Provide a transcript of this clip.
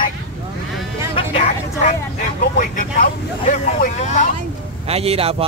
Tất cả chúng sanh đều có quyền được sống, đều có quyền được sống. A Di Đà Phật.